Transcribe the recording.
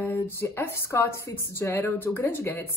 De F. Scott Fitzgerald, O Grande Gatsby.